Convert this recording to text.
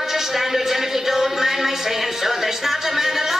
Your standards, and if you don't mind my saying so, there's not a man alive.